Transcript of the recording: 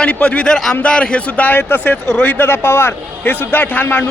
आणि पदवीधर आमदार हे सुद्धा आहेत, तसेच रोहितदादा पवार हे सुद्धा ठाण मांडून.